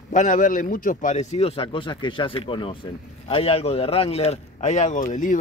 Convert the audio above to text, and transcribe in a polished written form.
Van a verle muchos parecidos a cosas que ya se conocen. Hay algo de Wrangler, hay algo de Liberty.